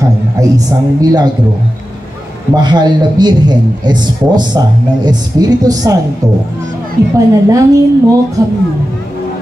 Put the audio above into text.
Ay isang milagro. Mahal na Birhen, Esposa ng Espiritu Santo, Ipanalangin mo kami.